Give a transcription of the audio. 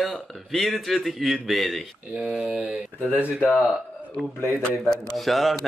24 uur bezig. Jee. Dat is hoe blij dat je bent. Shout out.